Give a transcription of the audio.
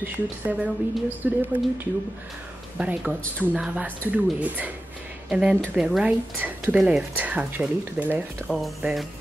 To shoot several videos today for YouTube, but I got too nervous to do it. And then to the right, to the left, actually, to the left of the